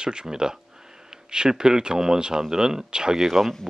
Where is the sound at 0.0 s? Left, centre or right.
Right.